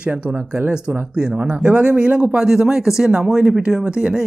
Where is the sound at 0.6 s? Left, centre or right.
Centre.